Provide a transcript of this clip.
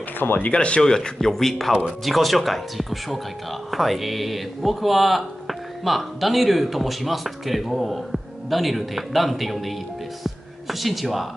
Come on, you gotta show your weeb power. 自己紹介。自己紹介か。はい。僕は、まあ、ダニエルと申しますけれど、ダニエルって、ダンって呼んでいいです。出身地は